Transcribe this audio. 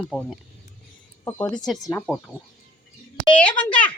போடுவேன். இப்போ கொதிச்சிருச்சுன்னா போட்டுருவோம். ஏவங்க.